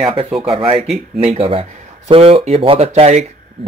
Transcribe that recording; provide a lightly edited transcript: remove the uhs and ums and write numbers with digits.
यहाँ पे शो कर रहा है कि नहीं कर रहा है। सो ये बहुत अच्छा एक